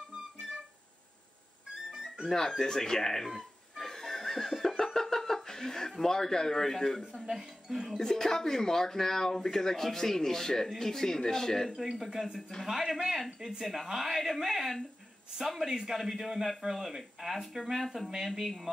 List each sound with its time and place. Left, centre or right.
1.7 s music: centre
2.2 s speech: centre
3.8 s snicker: centre
7.2 s speech: centre
8.0 s speech: centre
11.7 s speech: centre